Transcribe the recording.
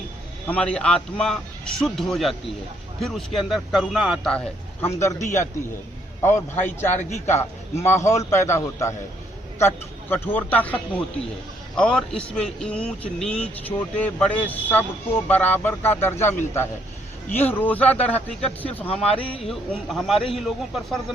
हमारी आत्मा शुद्ध हो जाती है, फिर उसके अंदर करुणा आता है, हमदर्दी आती है और भाईचारगी का माहौल पैदा होता है, कठोरता खत्म होती है और इसमें ऊंच नीच, छोटे बड़े सबको बराबर का दर्जा मिलता है। यह रोज़ा दर हकीकत सिर्फ हमारे ही लोगों पर फ़र्ज़।